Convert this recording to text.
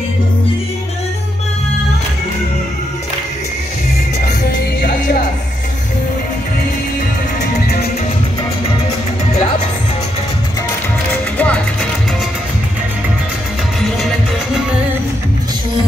Cha-cha. Claps. One.